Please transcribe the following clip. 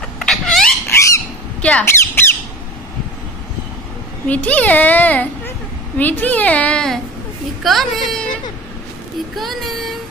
क्या मीठी है, मीठी है। ये कौन है, ये कौन है?